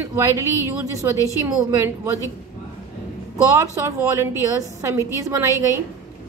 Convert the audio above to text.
Widely used Swadeshi movement was the corps of volunteers, samitis बनाई गई।